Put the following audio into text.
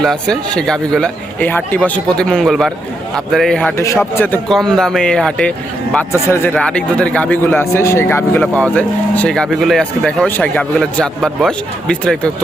আছে সেই গাভীগুলা। এই হাটটি বসে প্রতি মঙ্গলবার। আপনারা এই হাটে সবচেয়ে কম দামে এই হাটে বাচ্চা ছাড়া যে রানিক দুধের গাভীগুলো আছে সেই গাভীগুলো পাওয়া যায়। সেই গাভীগুলোই আজকে দেখাবো। সেই গাভীগুলোর জাতমান বয়স বিস্তারিত।